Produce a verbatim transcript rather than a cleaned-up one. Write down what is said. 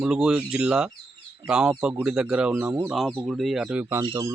ములుగు జిల్లా రామప్ప గుడి దగ్గర ఉన్నాము. రామప్ప గుడి అటవీ ప్రాంతంలో.